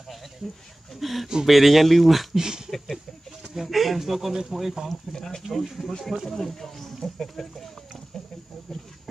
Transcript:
ពេលនេះលឺ ខ្ញុំសួរកូនវាឈ្មោះអីផង។